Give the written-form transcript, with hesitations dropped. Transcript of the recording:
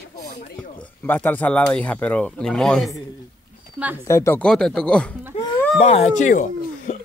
Va a estar salada, hija, pero ni modo. Más. Te tocó, te tocó. Va, chivo.